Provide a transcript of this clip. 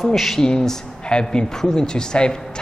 Machines have been proven to save